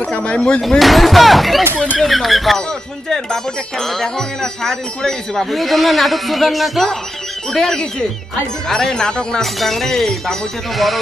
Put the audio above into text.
কামাই মুই কামাই করবে না বাল। শুনছেন বাবুটা কেন দেখো না, সারাদিন করে গেছে বাবু। তোমরা নাটক শোধান না তো, উঠে আর গেছে। আরে নাটক না শুধাং রে, বাবুটা তো বড়।